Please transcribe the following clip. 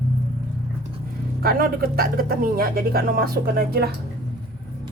Kak Noh dia tak ada kertas minyak, jadi Kak Noh masukkan aja lah.